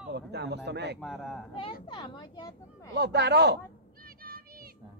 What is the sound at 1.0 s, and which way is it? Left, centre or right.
Speech, centre.